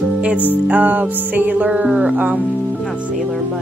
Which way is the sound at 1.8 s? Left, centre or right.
Right.